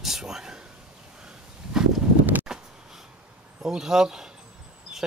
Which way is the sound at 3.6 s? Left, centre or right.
Centre.